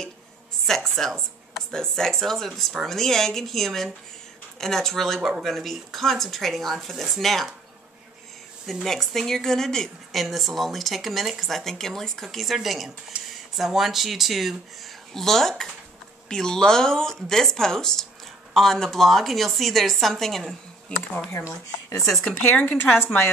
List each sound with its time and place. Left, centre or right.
0.7 s speech: centre
8.8 s speech: centre
13.1 s speech: centre
13.6 s speech: centre
20.9 s speech: left
21.5 s speech: left
22.2 s speech: left